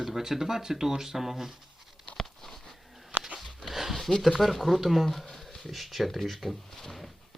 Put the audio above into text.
2020 того ж самого. І тепер крутимо ще трішки.